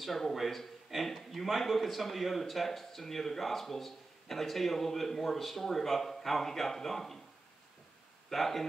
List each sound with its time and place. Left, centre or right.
0.0 s a man's voice: centre
8.3 s a man's voice: centre